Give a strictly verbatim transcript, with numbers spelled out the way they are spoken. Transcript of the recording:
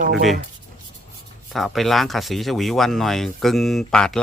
ดูดิ ถ้าเอาไปล้างขัดสีชวีวันหน่อย กึงปาด